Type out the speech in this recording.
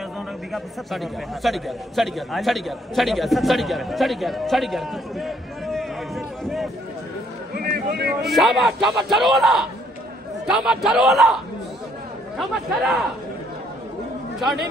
11.5, 11.5, 11.5, 11.5, 11.5, 11.5। शाबाश, टमाटर वाला, टमाटर वाला, टमाटर।